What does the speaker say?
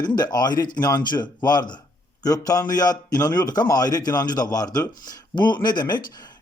De ahiret inancı vardı. Gök Tanrı'ya inanıyorduk ama ahiret inancı da vardı. Bu ne demek?